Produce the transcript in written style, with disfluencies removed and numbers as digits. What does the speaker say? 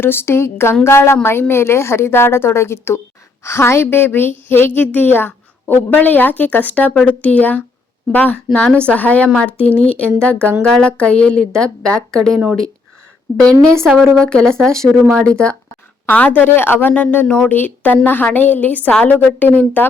ದೃಷ್ಟಿ ಗಂಗಾಳ ಮೈಮೇಲೆ ಹರಿದಾಡತೊಡಗಿತ್ತು. Hi baby, ಹೇಗಿದ್ದೀಯಾ? ಒಬ್ಬಳೇ ಯಾಕೆ ಕಷ್ಟ ಪಡುತ್ತೀಯಾ? ಬಾ, ನಾನು ಸಹಾಯ ಮಾಡ್ತೀನಿ ಎಂದ ಗಂಗಾಳ ಕೈಯಲ್ಲಿದ್ದ ಬ್ಯಾಗ್ ಕಡೆ ನೋಡಿ. ಬೆಣ್ಣೆ ಸವರುವ ಕೆಲಸ ಶುರು ಮಾಡಿದ. ಆದರೆ ಅವನನ್ನು ನೋಡಿ ತನ್ನ ಹಣೆಯಲ್ಲಿ ಸಾಲುಗಟ್ಟಿ ನಿಂತ.